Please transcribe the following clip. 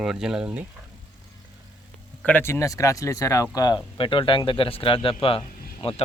Original ఉంది. ఇక్కడ చిన్న స్క్రాచ్ లేదు సార్. ఆ ఒక్క పెట్రోల్ ట్యాంక్ దగ్గర స్క్రాచ్ తప్ప మొత్తం.